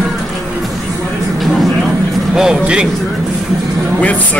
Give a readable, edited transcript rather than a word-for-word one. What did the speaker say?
Oh, getting whiffs.